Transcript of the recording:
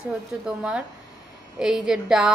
হচ্ছে তোমার এই যে ডাব।